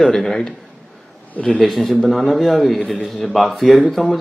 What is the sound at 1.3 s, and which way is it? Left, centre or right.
Speech, left.